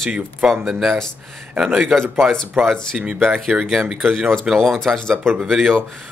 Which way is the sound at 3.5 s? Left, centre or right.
Centre.